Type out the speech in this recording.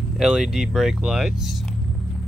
LED brake lights.